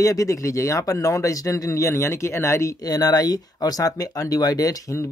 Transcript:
ये भी देख लीजिए, यहाँ पर नॉन रेजिडेंट इंडियन यानी कि NRI और साथ में अनडिवाइडेड